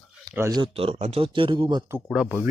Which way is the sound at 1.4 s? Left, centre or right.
Right.